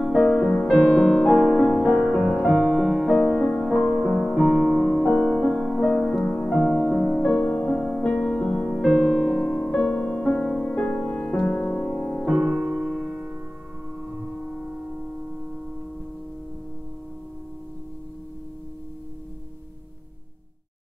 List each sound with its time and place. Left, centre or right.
0.0 s music: centre
8.8 s music: centre
12.3 s music: centre
14.2 s singing bowl: centre